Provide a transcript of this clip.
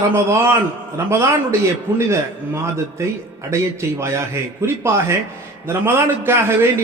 ரமதானுடைய புனித மாதத்தை அடையச் செய்வாயாக. குறிப்பாக இந்த ரமதானுக்காக வேண்டி